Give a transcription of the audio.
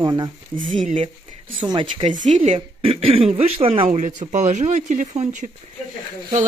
Она, Зилли. Сумочка Зилли. Вышла на улицу, положила телефончик.